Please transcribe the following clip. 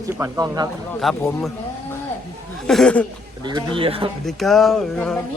คลิปปั่นกล้องครับ ครับผม สวัสดีคุณพี่ครับ สวัสดีครับ